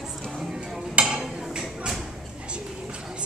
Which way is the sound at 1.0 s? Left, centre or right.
Centre.